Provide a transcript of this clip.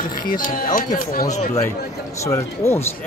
Gees in elkeen van ons bly, sodat ons